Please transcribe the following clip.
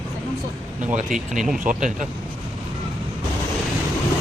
ใส่นมสด นึกว่ากะทิอันนี้นุ่มสดเลยเด้อ